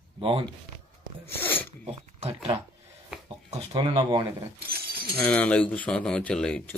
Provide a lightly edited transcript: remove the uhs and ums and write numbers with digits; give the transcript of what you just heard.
బాగుంది. ఒక్కట్రా ఒక్క స్టోన్ ఉన్నా బాగుండేదిరా. లైవ్కి స్వాగతం. వచ్చే లైవ్.